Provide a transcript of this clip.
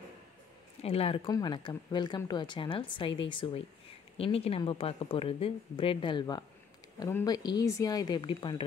எல்லாருக்கும் வணக்கம். Welcome to our channel Saidai Suvai. இன்றைக்கி நம்ம பார்க்க போகிறது பிரெட் அல்வா. ரொம்ப ஈஸியாக இதை எப்படி பண்ணுறது.